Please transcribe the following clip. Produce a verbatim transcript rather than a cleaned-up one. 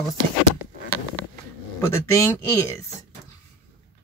But the thing is,